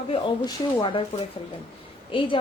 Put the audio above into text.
অবশ্যই অর্ডার করে ফেলবেন। এই।